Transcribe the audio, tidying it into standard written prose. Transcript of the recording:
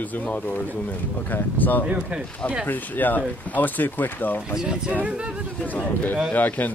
Zoom out or zoom in. Okay, so Are you okay? I'm pretty sure. Yeah, I was too quick though. Like, at the end. Okay. Yeah, I can.